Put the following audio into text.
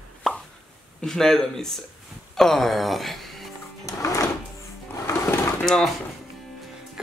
Ne da mi se. Aj, aj. No.